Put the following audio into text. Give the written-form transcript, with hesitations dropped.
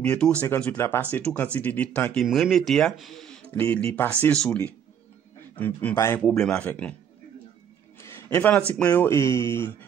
Oubyen tou 58 la pase tou kantite de tan ke mwen mete a, li pase sou li. M pa gen pwoblèm avèk nou. E fanatik mwen yo, e.